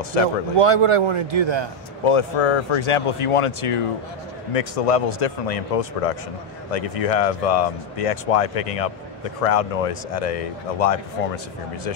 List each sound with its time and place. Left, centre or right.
0.6 s a man's voice: right
2.0 s speech: left